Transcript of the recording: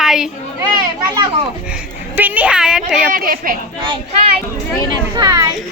Hi పిన్ని, hi అంటే చెప్పు. హాయ్. హాయ్.